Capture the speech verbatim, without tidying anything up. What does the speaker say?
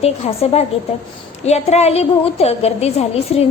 खास बागेत. यात्रा आली बहुत, गर्दी झाली श्री.